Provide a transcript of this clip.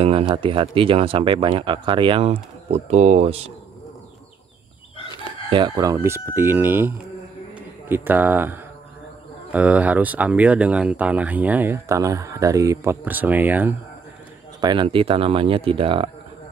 Dengan hati-hati, jangan sampai banyak akar yang putus. Ya, kurang lebih seperti ini. Kita harus ambil dengan tanahnya ya, tanah dari pot persemaian, supaya nanti tanamannya tidak